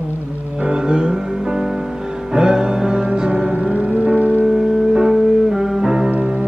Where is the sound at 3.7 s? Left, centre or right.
Right.